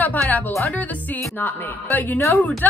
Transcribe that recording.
A pineapple under the sea? Not me. But you know who does?